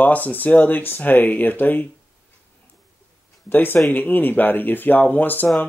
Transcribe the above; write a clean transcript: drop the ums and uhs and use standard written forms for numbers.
Boston Celtics, hey, if they say to anybody, if y'all want some,